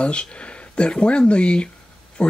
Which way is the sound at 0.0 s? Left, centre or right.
Left.